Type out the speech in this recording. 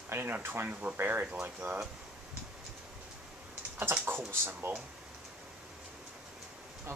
I didn't know twins were buried like that. That's a cool symbol.